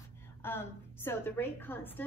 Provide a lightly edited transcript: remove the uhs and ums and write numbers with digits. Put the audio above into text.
So the rate constant.